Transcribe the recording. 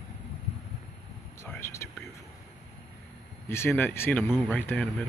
Sorry, it's just too beautiful. You seeing that? You seeing the moon right there in the middle?